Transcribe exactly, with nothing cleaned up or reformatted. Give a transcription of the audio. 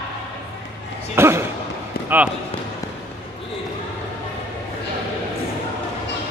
Ah.